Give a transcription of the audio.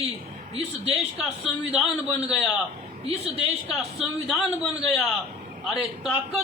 इस देश का संविधान बन गया, इस देश का संविधान बन गया. अरे ताकद.